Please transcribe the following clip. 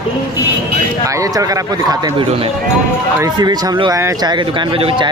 आइए चलकर आपको दिखाते हैं वीडियो में। और इसी बीच हम लोग आए हैं चाय की दुकान पे, जो कि चाय।